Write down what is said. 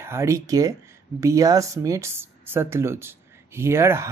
Harike, Beas meets Satluj. Here